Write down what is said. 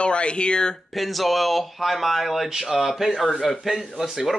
Right here, Pennzoil, high mileage, let's see, what do